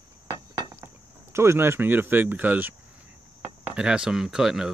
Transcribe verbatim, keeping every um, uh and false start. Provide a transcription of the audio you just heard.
It's always nice when you get a fig because it has some kind of